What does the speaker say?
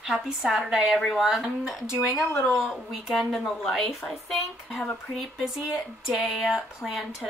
Happy Saturday, everyone. I'm doing a little weekend in the life, I think. I have a pretty busy day planned today.